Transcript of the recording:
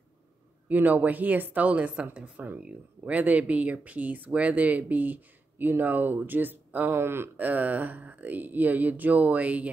You know, where he has stolen something from you, whether it be your peace, whether it be, you know, just your joy, your